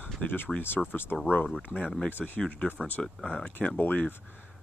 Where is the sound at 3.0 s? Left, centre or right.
Centre.